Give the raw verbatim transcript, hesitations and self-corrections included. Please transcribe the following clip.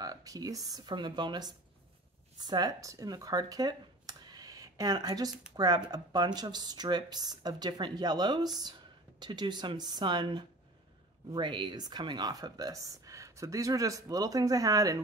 uh, piece from the bonus set in the card kit. And I just grabbed a bunch of strips of different yellows to do some sun rays coming off of this. So these were just little things I had in